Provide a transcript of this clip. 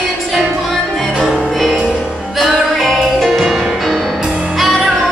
Mention one little thing, the ring.